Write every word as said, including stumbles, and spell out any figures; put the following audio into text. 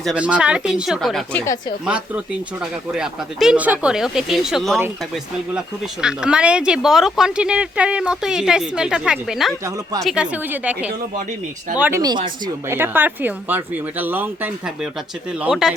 যাবেন মাত্র সাড়ে তিনশো করে, ঠিক আছে, okay। মাত্র তিনশো টাকা করে আপনাদের জন্য রাখবো। তিনশো করে, okay, তিনশো করে। লং থাকবে, স্মেল গুলা খুবই সুন্দর। মানে যে বড় কন্টেনারের মতো এটা জি, জি, জি, জি, জি। স্মেলটা থাকবে না? এটা হলো ঠিক আছে, ওই যে দেখেন। এটা হলো body mix, body mix, এটা পারফিউম। পারফিউম, এটা লং টাইম থাকবে, ওটার চেয়ে লং ওটা।